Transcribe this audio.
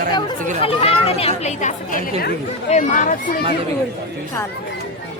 खाली आपल्या इथं असं केलेलं. चालेल.